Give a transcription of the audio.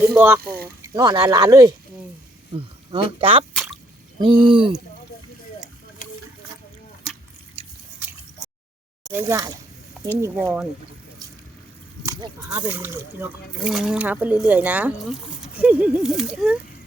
เห็นบ่ นอนอาหลานเลย เอาจับ นี่ ยาย เห็นอีกบ่นี่ หาไปเรื่อยๆ พี่น้อง หาไปเรื่อยๆ นะ